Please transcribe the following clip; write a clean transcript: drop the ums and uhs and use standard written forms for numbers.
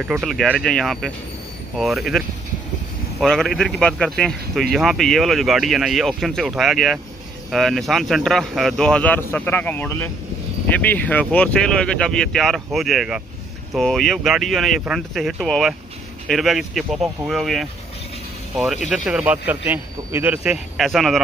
Total garage है यहाँ पे। और अगर इधर की बात करते हैं तो यहाँ पे ये वाला जो गाड़ी है ना, ये ऑक्शन से उठाया गया है। निसान सेंट्रा 2017 का मॉडल है। ये भी फॉर सेल होएगा जब ये तैयार हो जाएगा। तो ये गाड़ी जो है ना, ये फ्रंट से हिट हुआ हुआ है, एयरबैग इसके पॉपअप हुए हुए हैं। और इधर से अगर बात करते हैं तो इधर से ऐसा नज़र।